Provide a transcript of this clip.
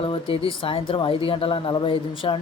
తేదీ సాయంత్రం 5 గంటల 45 నిమిషాల.